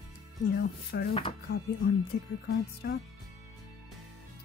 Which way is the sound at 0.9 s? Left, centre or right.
Left.